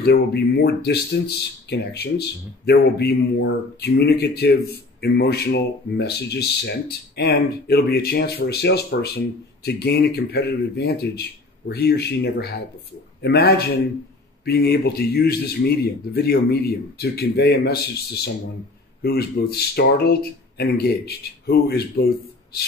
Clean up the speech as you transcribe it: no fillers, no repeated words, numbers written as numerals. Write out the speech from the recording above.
There will be more distance connections. There will be more communicative, emotional messages sent, and it'll be a chance for a salesperson to gain a competitive advantage where he or she never had it before. Imagine being able to use this medium, the video medium, to convey a message to someone who is both startled and engaged, who is both